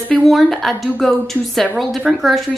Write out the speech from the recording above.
Be warned, I do go to several different grocery